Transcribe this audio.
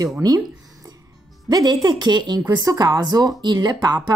Vedete che in questo caso il Papa